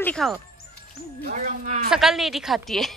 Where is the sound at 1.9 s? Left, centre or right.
Centre.